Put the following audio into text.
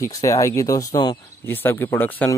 ठीक से आएगी दोस्तों, जिस टाइप की प्रोडक्शन।